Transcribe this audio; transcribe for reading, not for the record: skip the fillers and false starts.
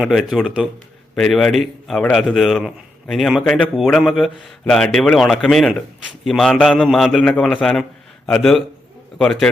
അങ്ങോട്ട് വെച്ച് കൊടുത്തു. പരിപാടി അവിടെ അത് തീർന്നു. ഇനി നമുക്ക് അതിന്റെ കൂടെ നമുക്ക് നല്ല അടിപൊളി ഉണക്കമീനുണ്ട്. ഈ മാന്താന്നും മാന്തലിനൊക്കെ പറഞ്ഞ സാധനം അത് കുറച്ച്.